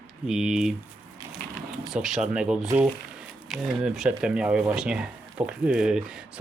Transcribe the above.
i sok z czarnego bzu. Przedtem miały właśnie.